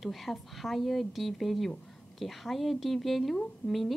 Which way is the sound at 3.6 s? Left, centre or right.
Left.